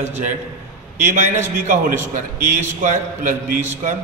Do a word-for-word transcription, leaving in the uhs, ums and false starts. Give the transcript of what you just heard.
Z, A minus B का whole square, A square plus B square.